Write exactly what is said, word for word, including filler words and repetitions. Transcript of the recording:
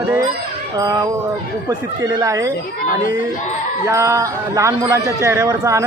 मध्ये अ, उपस्थित केलेला आहे आणि या लहान मुलांच्या चेहऱ्यावरचा आनंद.